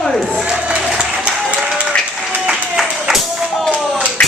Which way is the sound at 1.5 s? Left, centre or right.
Right.